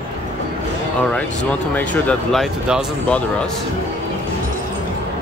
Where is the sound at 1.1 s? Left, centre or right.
Centre.